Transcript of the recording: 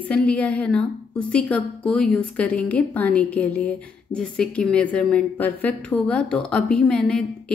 बेसन लिया है ना, उसी कप को यूज़ करेंगे पानी के लिए, जिससे कि मेज़रमेंट परफेक्ट होगा। तो अभी मैंने